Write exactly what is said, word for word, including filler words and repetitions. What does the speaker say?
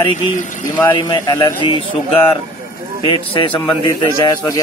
की बीमारी में एलर्जी, शुगर, पेट से संबंधित गैस वगैरह।